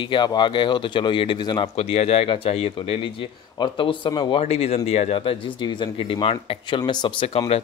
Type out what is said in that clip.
ठीक है आप आ गए हो तो चलो ये डिवीज़न आपको दिया जाएगा, चाहिए तो ले लीजिए। और तब उस समय वह डिवीज़न दिया जाता है जिस डिवीज़न की डिमांड एक्चुअल में सबसे कम रहती।